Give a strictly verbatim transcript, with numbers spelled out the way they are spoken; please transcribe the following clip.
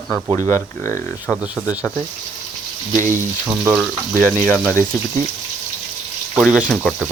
আপনার পরিবার সদস্যদের সাথে এই সুন্দর বিরিয়ানি রান্নার রেসিপিটি পরিবেশন করতে পারেন।